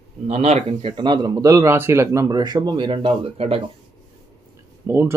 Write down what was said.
நல்லா இருக்குன்னு கேட்டோன்னா, அதில் முதல் ராசி லக்னம் ரிஷபம், இரண்டாவது கடகம், மூன்றாவது.